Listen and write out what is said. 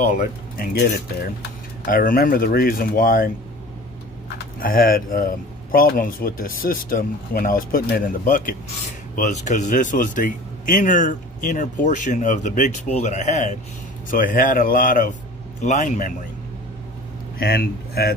It and get it there. I remember the reason why I had problems with the system when I was putting it in the bucket was because this was the inner portion of the big spool that I had, so it had a lot of line memory, and at